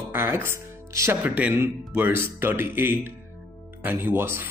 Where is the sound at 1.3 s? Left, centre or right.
Right.